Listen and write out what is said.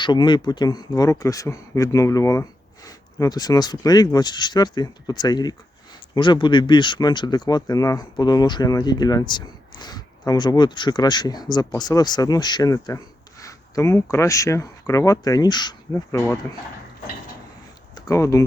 Щоб ми потім 2 роки ось відновлювали. От ось наступний рік, 24-й, тобто цей рік, вже буде більш-менш адекватний на плодоношення на тій ділянці. Там вже буде трошки кращий запас, але все одно ще не те. Тому краще вкривати, аніж не вкривати. Така думка.